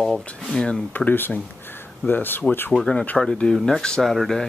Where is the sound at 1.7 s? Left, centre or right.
Left.